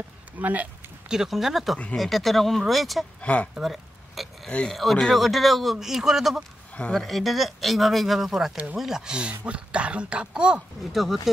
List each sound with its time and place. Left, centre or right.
0.4 s speech: right
1.0 s speech: centre
3.2 s speech: centre
3.5 s a sound: centre
4.5 s speech: centre
4.7 s speech: centre
6.7 s a sound: centre
7.0 s speech: centre
10.9 s speech: centre